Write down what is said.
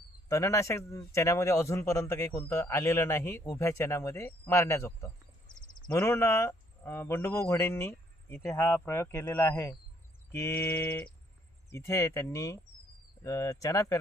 तणनाशक चण्यामध्ये अजूनपर्यंत काही कोणतं आलेलं नाही उभ्या चण्यामध्ये मारण्याजोगतं. म्हणून बंडूभाऊ घोडेंनी इथे हा प्रयोग केलेला आहे की इथे त्यांनी चणा.